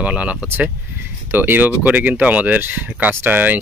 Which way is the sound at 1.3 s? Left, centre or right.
Right.